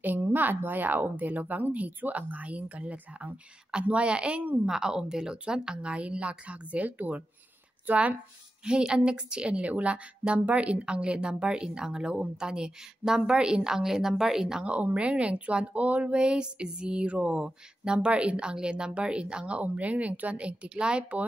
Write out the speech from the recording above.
Engmah a hnuaiah a awm ve lo vangin hei chu a ngaiin kan la thla ang. A hnuaiah engmah a awm ve loh chuan a ngaiin lak thlak zel tur. Chuan hei a next hi en leh ula, number in ang leh number in ang a lo awm ta a ni. Number in ang leh number in ang a awm reng reng chuan always zero. Number in ang leh number in ang a awm reng reng chuan engtik lai pawn.